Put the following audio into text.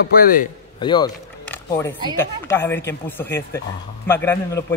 No puede. Adiós. Pobrecita. A ver quién puso este. Ajá. Más grande no lo puede.